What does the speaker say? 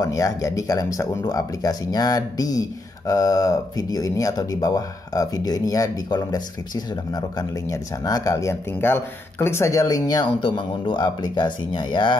Ya. Jadi kalian bisa unduh aplikasinya di video ini atau di bawah video ini ya, di kolom deskripsi saya sudah menaruhkan linknya di sana. Kalian tinggal klik saja linknya untuk mengunduh aplikasinya ya.